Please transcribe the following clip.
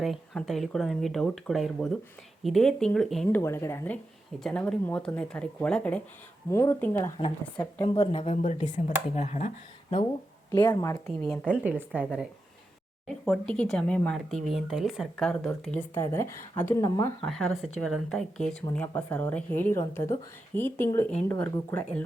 ಅಂತ ಹೇಳಿ ಕೂಡ ನಿಮಗೆ ಡೌಟ್ ಕೂಡ ಇರ್ಬೋದು. ಇದೇ ತಿಂಗಳು ಎಂಡ್ ಒಳಗಡೆ, ಅಂದರೆ ಜನವರಿ 31ನೇ ತಾರೀಕು ಒಳಗಡೆ 3 ತಿಂಗಳ ಹಣ, ಅಂದರೆ September, November, December ತಿಂಗಳ ಹಣ ನಾವು ಕ್ಲಿಯರ್ ಮಾಡ್ತೀವಿ ಅಂತ ಹೇಳಿ ತಿಳಿಸ್ತಾ ಇದ್ದಾರೆ. ಒಟ್ಟಿಗೆ ಜಮೆ ಮಾಡ್ತೀವಿ ಅಂತ ಹೇಳಿ ಸರ್ಕಾರದವ್ರು ತಿಳಿಸ್ತಾ ಇದ್ದಾರೆ. ಅದು ನಮ್ಮ ಆಹಾರ ಸಚಿವರಂತ KH Muniyappa sir ಅವರೇ ಹೇಳಿರುವಂಥದ್ದು. ಈ ತಿಂಗಳು ಎಂಡ್ವರೆಗೂ ಕೂಡ ಎಲ್ಲರೂ.